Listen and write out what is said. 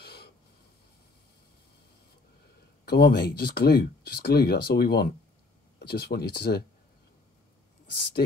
Come on, mate, just glue. Just glue. That's all we want. I just want you to stick.